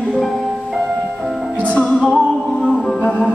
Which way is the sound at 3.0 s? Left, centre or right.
Left.